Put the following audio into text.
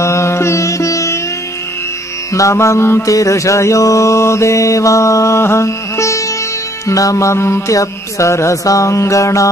नमन्ति ऋषयो देवाः नमन्त्यप्सरसाङ्गणाः।